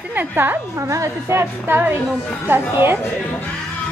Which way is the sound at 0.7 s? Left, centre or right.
Right.